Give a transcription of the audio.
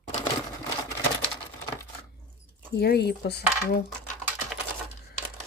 Я її посаджу.